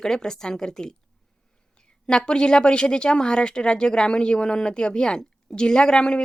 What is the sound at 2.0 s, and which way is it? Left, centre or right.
Speech, left.